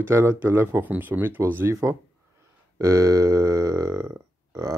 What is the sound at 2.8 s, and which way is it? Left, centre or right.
Burping, right.